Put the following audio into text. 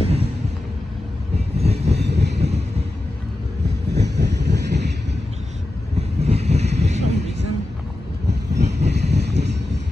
For some reason.